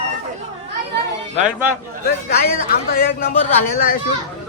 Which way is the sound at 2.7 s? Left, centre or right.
Left.